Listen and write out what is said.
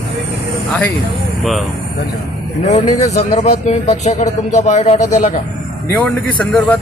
आहे. बरं. धन्यवाद. निवडणुकीसंदर्भात तुम्ही पक्षाकडे तुमचा बायोडाटा दिला का? निवडणुकी संदर्भात.